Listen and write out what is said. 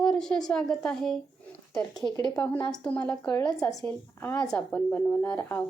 सहर्ष स्वागत आहे. तर खेकडे पाहून आज तुम्हाला कळलंच असेल, आज आपण बनवणार आहोत.